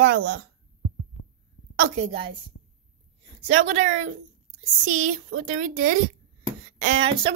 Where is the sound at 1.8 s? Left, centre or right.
Right.